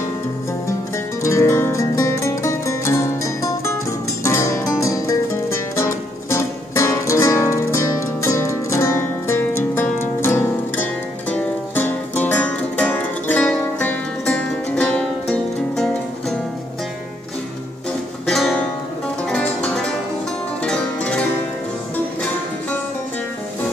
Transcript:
(no speech)